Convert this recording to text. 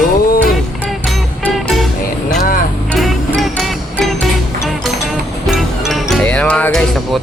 Yun. Ayan na. Ayan na mga guys, naputol.